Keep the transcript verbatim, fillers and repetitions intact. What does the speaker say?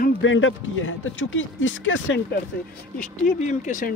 हम बेंडअप किए हैं। तो चूंकि इसके सेंटर से, इस टी बीम के सेंटर।